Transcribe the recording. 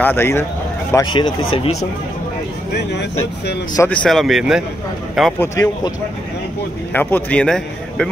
Aí, né? Baixeira tem serviço? Tem não, é só de sela mesmo. Só de sela mesmo, né? É uma potrinha ou um potrinho? É uma potrinha, né? Meu